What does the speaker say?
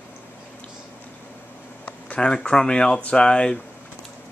Kind of crummy outside.